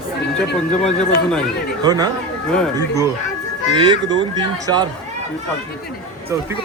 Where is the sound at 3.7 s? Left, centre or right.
Centre.